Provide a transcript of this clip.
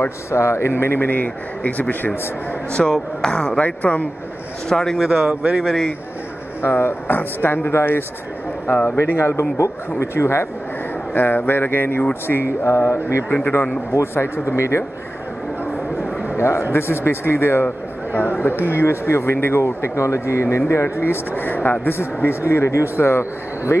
In many, many exhibitions. So right from starting with a very, very standardized wedding album book which you have, where again you would see we printed on both sides of the media. Yeah, this is basically the key USP of Indigo technology in India at least. This is basically reduced the weight.